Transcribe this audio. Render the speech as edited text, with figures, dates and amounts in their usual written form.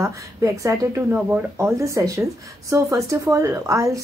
We're excited to know about all the sessions. So first of all, I'll